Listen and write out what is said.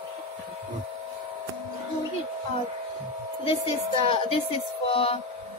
This is for.